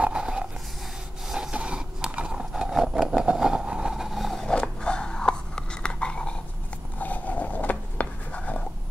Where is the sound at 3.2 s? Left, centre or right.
Centre.